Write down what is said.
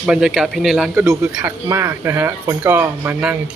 บรรยากาศภายในร้านก็ดูคึกคักมากนะฮะ คนก็มานั่ง